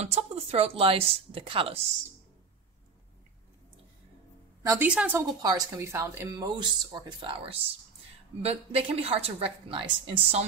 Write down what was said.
On top of the throat lies the callus. Now, these anatomical parts can be found in most orchid flowers, but they can be hard to recognize in some